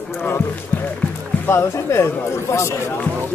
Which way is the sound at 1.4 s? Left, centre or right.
Left.